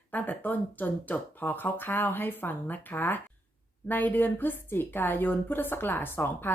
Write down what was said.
ตั้งแต่ต้นจนจบพอคร่าวๆให้ฟังนะคะ ในเดือนพฤศจิกายนพุทธศักราช